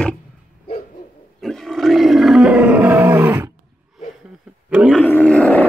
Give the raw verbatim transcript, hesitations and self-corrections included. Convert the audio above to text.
(no speech)